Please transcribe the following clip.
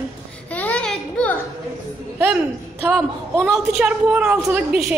Evet bu. Tamam. 16 çarpı 16'lık bir şey.